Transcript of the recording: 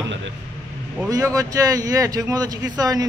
আপনাদের? অভিযোগ হচ্ছে ঠিকমতো চিকিৎসা হয়নি।